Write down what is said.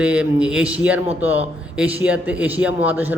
এশিয়ার মতো, এশিয়া মহাদেশের।